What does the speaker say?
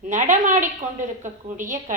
நடமாடிக்கொண்டிருக்கக்கூடிய.